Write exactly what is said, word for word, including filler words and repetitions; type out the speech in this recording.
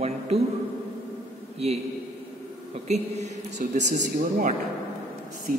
one two A. Okay, so this is your what? C.